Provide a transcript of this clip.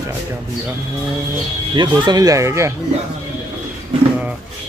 क्या क्या भैया, ये डोसा मिल जाएगा क्या?